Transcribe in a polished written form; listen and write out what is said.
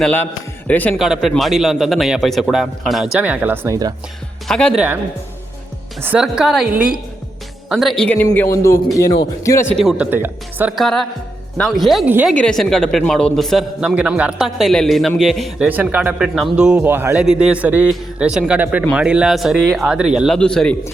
Ration card update ಮಾಡಿಲ್ಲ ಅಂತಂದ್ರೆ ನಯಾ ಪೈಸೆ ಕೂಡ ಹಣ ಜಮೆ ಆಗಲ್ಲ ಸ್ನೇಹಿತರ. ಹಾಗಾದರೆ ಸರ್ಕಾರ ಇಲ್ಲಿ ಅಂದರೆ ಈಗ ನಿಮಗೆ ಒಂದು ಏನು ಕ್ಯೂರಿಯಾಸಿಟಿ ಹುಟ್ಟುತ್ತೆ. ಈಗ ಸರ್ಕಾರ ನಾವು ಹೇಗೆ ಹೇಗೆ ration card update ಮಾಡುವಂಥ ಸರ್, ನಮಗೆ ಅರ್ಥ ಆಗ್ತಾ ಇಲ್ಲ. ಇಲ್ಲಿ ನಮಗೆ ration card update ನಮ್ಮದು ಹಳೇದಿದೆ ಸರಿ, ration card update ಮಾಡಿಲ್ಲ ಸರಿ, ಆದರೆ ಎಲ್ಲದೂ ಸರಿ.